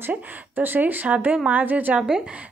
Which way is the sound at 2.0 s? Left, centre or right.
Centre.